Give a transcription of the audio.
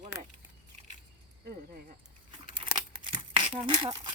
บ่ได้ เออ ได้ละ ช่างมันเถอะ